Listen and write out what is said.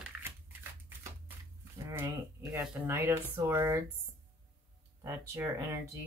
All right, you got the Knight of Swords. That's your energy.